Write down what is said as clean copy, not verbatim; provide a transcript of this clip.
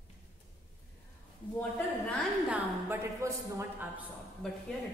Water ran down, but it was not absorbed. But here it